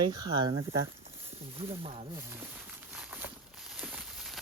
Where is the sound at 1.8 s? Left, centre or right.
Right.